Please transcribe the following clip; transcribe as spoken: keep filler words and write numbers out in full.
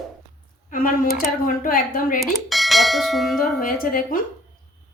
আমার মোচার ঘন্ট একদম রেডি, কত সুন্দর হয়েছে দেখুন।